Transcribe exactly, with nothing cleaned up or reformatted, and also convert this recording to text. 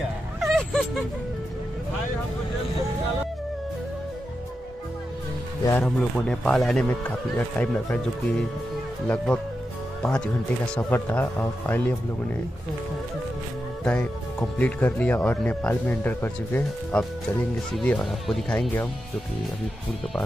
यार हम लोग को नेपाल आने में काफ़ी ज़्यादा टाइम लगा है, जो कि लगभग पाँच घंटे का सफ़र था। और फाइनली हम लोगों ने तय कंप्लीट कर लिया और नेपाल में एंटर कर चुके हैं। अब चलेंगे सीधे और आपको दिखाएंगे हम, जो कि अभी पुल के पास।